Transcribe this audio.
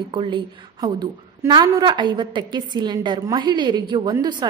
ಕೊಳ್ಳಿ. ಹೌದು, 450ಕ್ಕೆ ಸಿಲಿಂಡರ್, ಮಹಿಳೆಯರಿಗೆ 1,000.